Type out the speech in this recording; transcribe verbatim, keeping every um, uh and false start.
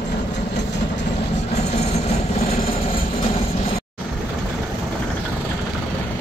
(no speech)